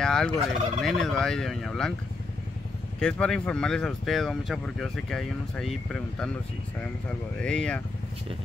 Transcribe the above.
Algo de los nenes, va, y de Doña Blanca. Que es para informarles a ustedes, va, mucha, porque yo sé que hay unos ahí preguntando si sabemos algo de ella.